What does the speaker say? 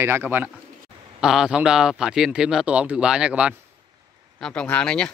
Ra các bạn ạ. Thông đã phát hiện thêm tổ ong thứ ba nha các bạn. Nằm trong hang này nhé.